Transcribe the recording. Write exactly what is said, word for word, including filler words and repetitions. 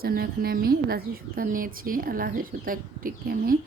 জন্য এখানে আমি লাসি সুতা নিয়েছি, আর লাসি সুতাটিকে আমি।